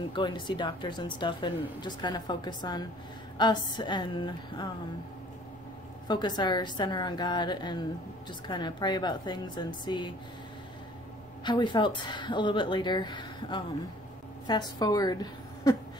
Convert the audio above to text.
Going to see doctors and stuff, and just kind of focus on us and focus our center on God and just kind of pray about things and see how we felt a little bit later. Fast forward.